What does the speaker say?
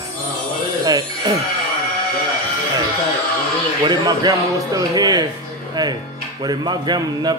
Hey. Hey. What if my grandma was still here? Hey, what if my grandma never